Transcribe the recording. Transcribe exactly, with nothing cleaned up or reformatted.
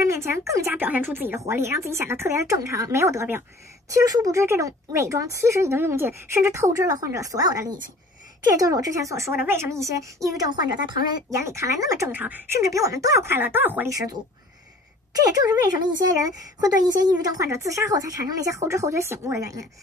人面前更加表现出自己的活力，让自己显得特别的正常，没有得病。其实殊不知，这种伪装其实已经用尽，甚至透支了患者所有的力气。这也就是我之前所说的，为什么一些抑郁症患者在旁人眼里看来那么正常，甚至比我们都要快乐，都要活力十足。这也正是为什么一些人会对一些抑郁症患者自杀后才产生那些后知后觉醒悟的原因。